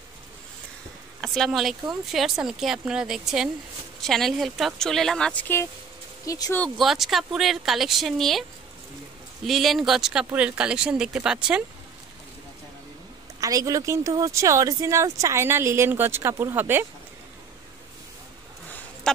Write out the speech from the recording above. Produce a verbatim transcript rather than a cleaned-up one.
আসসালামু আলাইকুম ভিউয়ার্স, আমি কে আপনারা দেখছেন চ্যানেল হেল্প টক। চলে এলাম আজকে কিছু গজ কাপড়ের কালেকশন নিয়ে। লিলেন গজ কাপড়ের কালেকশন দেখতে পাচ্ছেন, আর এগুলো কিন্তু হচ্ছে original China linen গজ কাপড় হবে।